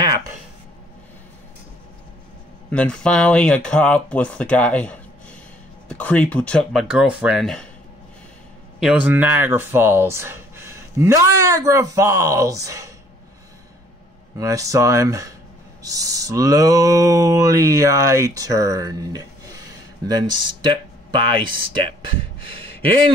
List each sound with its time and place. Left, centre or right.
2.7 s speech: centre
8.7 s speech: centre
14.4 s speech: centre
22.5 s a sound: centre